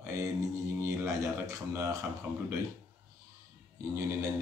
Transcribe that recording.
Waaye nit ñi ñu ngi laajaat rek, xam naa xam-xam du doy, ñu ni nañ.